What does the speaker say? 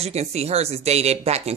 As you can see, hers is dated back in